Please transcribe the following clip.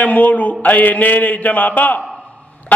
Moolu, a ye i neenee jamaa baa.